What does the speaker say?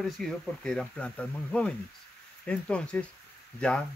Florecido porque eran plantas muy jóvenes. Entonces ya.